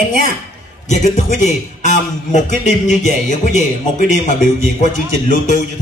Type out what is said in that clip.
Em nha. Và kính thưa quý vị, một cái đêm như vậy quý vị, một cái đêm mà biểu diễn qua chương trình lô tô như.